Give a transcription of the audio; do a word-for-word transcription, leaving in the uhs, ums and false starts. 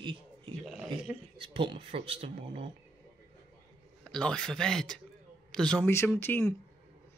He's put my Thruxton one on. Life of Ed, the Zombie seventeen.